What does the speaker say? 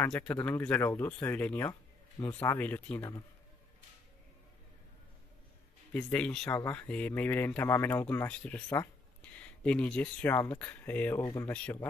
Ancak tadının güzel olduğu söyleniyor Musa Velutina'nın. Biz de inşallah meyvelerini tamamen olgunlaştırırsa deneyeceğiz. Şu anlık olgunlaşıyorlar.